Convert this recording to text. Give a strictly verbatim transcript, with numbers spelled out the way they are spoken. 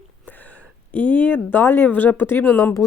І далі вже потрібно нам буде.